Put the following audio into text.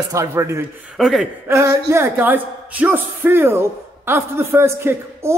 Time for anything. Okay, yeah, guys, just feel after the first kick.